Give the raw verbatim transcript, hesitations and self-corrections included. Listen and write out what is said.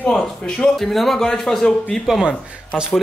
Moto, fechou? Terminando agora de fazer o pipa, mano. As folhas